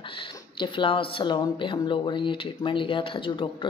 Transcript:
कि फ़लाँ सैलून पे हम लोगों ने ये ट्रीटमेंट लिया था, जो डॉक्टर।